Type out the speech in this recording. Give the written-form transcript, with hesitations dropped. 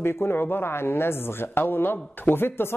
بيكون عبارة عن نزغ أو نبض، وفي اتصال.